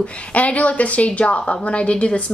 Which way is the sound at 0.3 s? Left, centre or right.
Left.